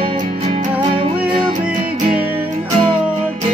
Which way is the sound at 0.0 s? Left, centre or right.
Right.